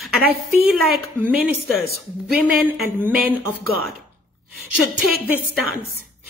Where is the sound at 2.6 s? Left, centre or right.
Centre.